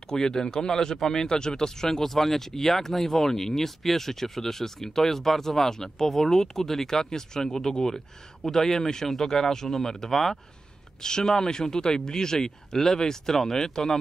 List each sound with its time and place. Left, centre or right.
0.1 s speech: left
11.0 s speech: left